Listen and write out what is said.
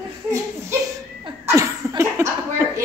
Where